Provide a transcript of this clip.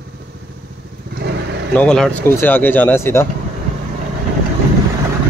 Noble heart school से आगे जाना है सीधा।